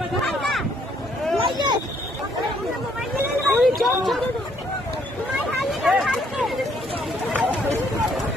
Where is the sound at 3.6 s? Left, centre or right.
Centre.